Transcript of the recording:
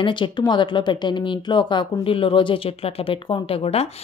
చెట్టు మొదట్లో పెట్టండి. మీ ఇంట్లో ఒక కుండీల్లో రోజా చెట్లు అట్లా పెట్టుకుంటే కూడా.